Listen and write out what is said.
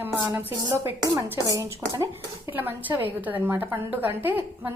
మనం సిమ్లో పెట్టి మంచిగా వేయించుకుంటేనే ఇట్లా మంచిగా వేగుతుంది అనమాట. పండుగ అంటే.